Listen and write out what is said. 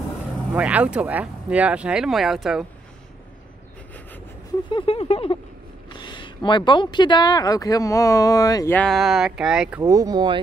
Mooie auto, hè? Ja, dat is een hele mooie auto. Mooi boompje daar, ook heel mooi. Ja, kijk hoe mooi.